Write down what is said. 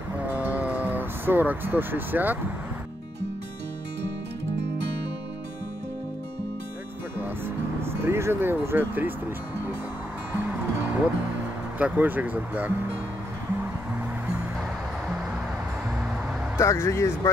40-160. Экстра класс. Стриженные уже 3 стрижки где-то. Вот такой же экземпляр. Также есть.